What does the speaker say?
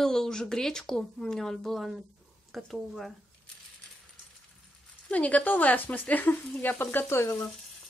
Уже гречку, у меня вот была готовая. Ну, не готовая, в смысле, я подготовила.